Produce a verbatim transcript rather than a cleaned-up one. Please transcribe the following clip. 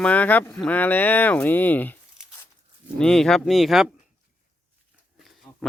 มาครับมาแล้วนี่ นี่ครับนี่ครับ